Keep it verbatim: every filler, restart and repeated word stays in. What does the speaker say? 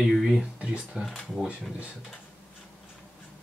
U V триста восемьдесят.